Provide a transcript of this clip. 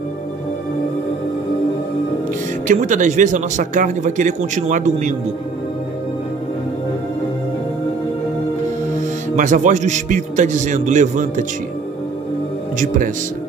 Porque muitas das vezes a nossa carne vai querer continuar dormindo. Mas a voz do Espírito está dizendo: levanta-te depressa.